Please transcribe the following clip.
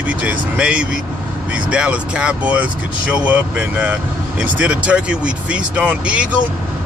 Just maybe, these Dallas Cowboys could show up and instead of turkey, we'd feast on eagle.